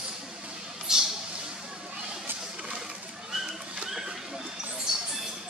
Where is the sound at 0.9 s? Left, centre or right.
Centre.